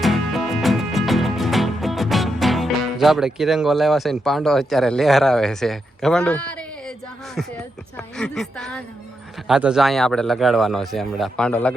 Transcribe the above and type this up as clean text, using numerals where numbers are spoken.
જો આપણે કિરંગો લેવા છે ને પાંડો અત્યારે લહેરાવે છે કે પાંડુ? હા, તો જો અહીંયા આપણે લગાડવાનો છે હમણાં પાંડો.